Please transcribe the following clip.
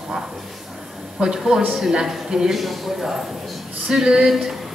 Hogy hol születtél, szülőd.